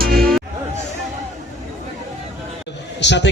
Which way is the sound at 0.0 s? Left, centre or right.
Right.